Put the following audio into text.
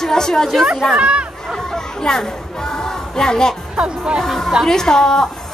シュワシュワジュースいらん。いらん。いらんね。いる人。